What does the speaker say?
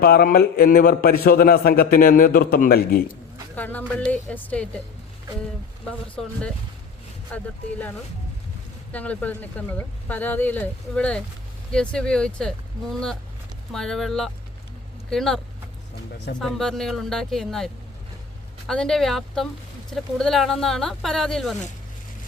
പാറമ്മൽ എന്നിവർ പരിശോധനാ സംഘത്തിന് നേതൃത്വം നൽകി. കണ്ണമ്പള്ളി എസ്റ്റേറ്റ് ബഫർ സോണിന്റെ അതിർത്തിയിലാണ് ഞങ്ങളിപ്പോൾ നിൽക്കുന്നത്. പരാതിയിൽ ഇവിടെ JCB ഉപയോഗിച്ച് 3 മഴവെള്ള കിണർ സംഭരണികൾ ഉണ്ടാക്കി എന്നായിരുന്നു. അതിന്റെ വ്യാപ്തം ഇച്ചിരി കൂടുതലാണെന്നാണ് പരാതിയിൽ വന്നത്.